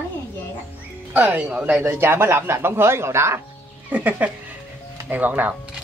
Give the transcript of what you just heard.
Về đó. Ê, ngồi đây thì cha mới làm nè, bóng khới ngồi đá. Em còn nào?